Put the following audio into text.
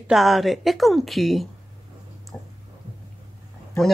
E con chi?